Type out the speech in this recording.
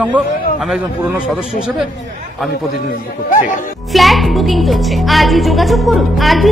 সংঘ, আমি একজন পুরনো সদস্য হিসেবে আমি প্রতিনিধিত্ব করছি। ফ্ল্যাট বুকিং চলছে, আজই যোগাযোগ করুন। আরবি।